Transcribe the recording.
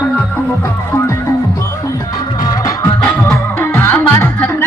હા, મારું.